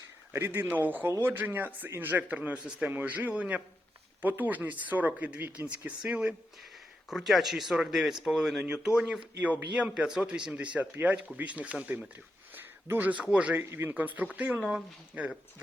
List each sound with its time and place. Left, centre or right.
0.3 s a man's voice: right
0.6 s speech: right
7.1 s speech: centre